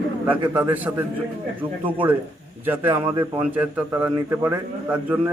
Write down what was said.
তাকে তাদের সাথে যুক্ত করে যাতে আমাদের পঞ্চায়েতটা তারা নিতে পারে, তার জন্য।